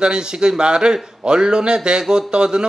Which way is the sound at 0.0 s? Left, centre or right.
Right.